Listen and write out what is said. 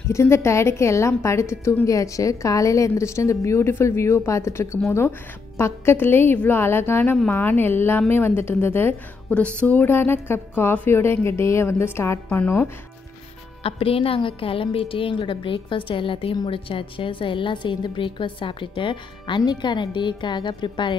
இருந்த டயர்டுக்கு எல்லாம் படுத்து தூங்கியாச்சு. காலையில் எழுந்திரிச்சிட்டு இந்த பியூட்டிஃபுல் வியூவை பார்த்துட்டு இருக்கும் போதும் பக்கத்துலேயே இவ்வளோ அழகான மான் எல்லாமே வந்துட்டு இருந்தது. ஒரு சூடான கப் காஃபியோட எங்கள் டேயை வந்து ஸ்டார்ட் பண்ணோம். அப்படியே நாங்கள் கிளம்பிட்டு எங்களோட பிரேக்ஃபாஸ்ட் எல்லாத்தையும் முடிச்சாச்சு. ஸோ எல்லாம் சேர்ந்து பிரேக்ஃபாஸ்ட் சாப்பிட்டுட்டு அன்றைக்கான டேக்காக ப்ரிப்பேர்.